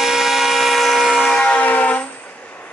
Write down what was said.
(no speech)